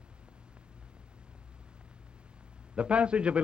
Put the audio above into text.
The passage of